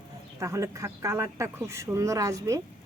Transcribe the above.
তাহলে কালারটা খুব সুন্দর আসবে।